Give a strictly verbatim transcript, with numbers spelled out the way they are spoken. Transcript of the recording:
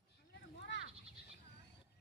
আমি একটা মরা।